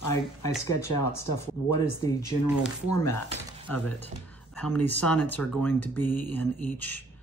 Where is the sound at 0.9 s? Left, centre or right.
Left.